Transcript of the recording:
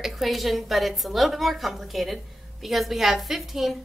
Equation, but it's a little bit more complicated because we have 15